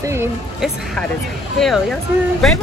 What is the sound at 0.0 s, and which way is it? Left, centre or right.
Speech, centre.